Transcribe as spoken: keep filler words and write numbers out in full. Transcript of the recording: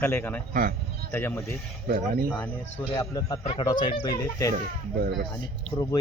निकाल आहे का नाही हां त्याच्यामध्ये. बरं, आणि? आणि सूर्य आपलं कातरखटावचा एक बैल आहे त्या बरं बरं. आणि प्रभू.